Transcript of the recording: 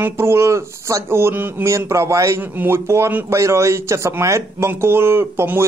ព្រួលសាច់អួនមានប្រវែង1370ម៉ែត្របង្គោល